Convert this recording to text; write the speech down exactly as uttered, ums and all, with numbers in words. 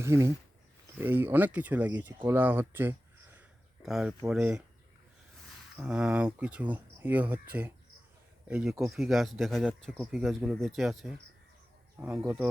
দেখিনি। এই অনেক কিছু লাগিয়েছি, কলা হচ্ছে, তারপরে কিছু ইয়ে হচ্ছে। এই যে কফি গাছ দেখা যাচ্ছে, কফি গাছগুলো বেঁচে আছে। গত।